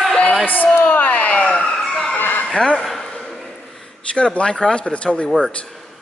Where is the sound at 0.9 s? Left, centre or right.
Left.